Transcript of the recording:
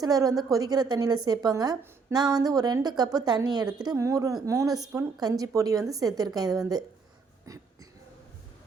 சிலர் வந்து கொதிக்கிற தண்ணியில் சேர்ப்பாங்க. நான் வந்து ஒரு 2 கப்பு தண்ணி எடுத்துகிட்டு 3 ஸ்பூன் கஞ்சி பொடி வந்து சேர்த்துருக்கேன். இது வந்து.